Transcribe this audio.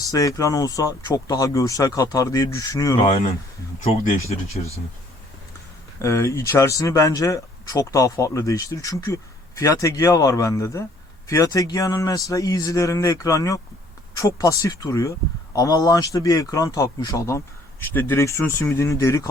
Ekran olsa çok daha görsel katar diye düşünüyorum. Aynen. Çok değiştirir içerisini. İçerisini bence çok daha farklı değiştirir. Çünkü Fiat Egea var bende de. Fiat Egea'nın mesela Easy'lerinde ekran yok. Çok pasif duruyor. Ama Launch'ta bir ekran takmış adam. İşte direksiyon simidini deri.